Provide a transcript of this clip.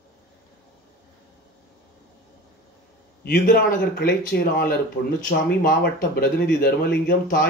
இந்திராநகர் கிளை செயலாளர் பொன்னுச்சாமி, மாவட்ட பிரதிநிதி தர்மலிங்கம், தாய்.